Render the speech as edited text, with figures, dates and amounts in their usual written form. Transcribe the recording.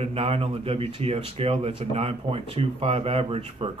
A 9 on the WTF scale. That's a 9.25 average for